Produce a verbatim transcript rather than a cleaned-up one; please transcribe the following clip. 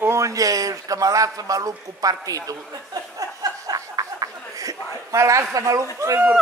Unde ești? Că mă lasă, mă lupt cu partidul. Mă lasă, mă lupt singur.